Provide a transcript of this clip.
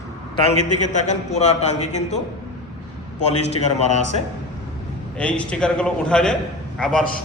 টাঙ্গির দিকে তাকান, পুরা টাঙ্গি কিন্তু পলি স্টিকার মারা আছে। এই স্টিকারগুলো উঠাইলে আবার।